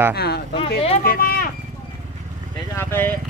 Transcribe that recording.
สมคิดสมคิด เดี๋ยวจะเอาไป